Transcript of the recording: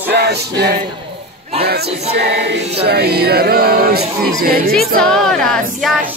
Jaśniej, jaśniejsza i radości Świeci coraz jaśniej.